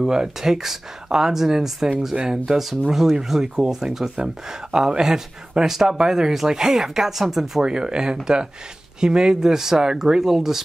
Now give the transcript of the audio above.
Takes odds and ends things and does some really, really cool things with them. And when I stopped by there, he's like, hey, I've got something for you. And he made this great little display.